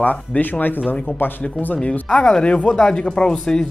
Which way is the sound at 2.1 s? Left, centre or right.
Left.